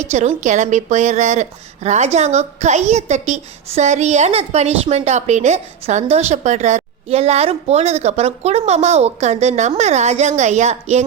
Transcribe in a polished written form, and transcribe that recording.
அமைச்சரும் கிளம்பி போயிடுறாரு. ராஜாங்கம் கையை தட்டி சரியான பனிஷ்மெண்ட் அப்படின்னு சந்தோஷப்படுறாரு. எல்லாரும் போனதுக்கப்புறம் குடும்பமாக உட்காந்து நம்ம ராஜாங்க ஐயா.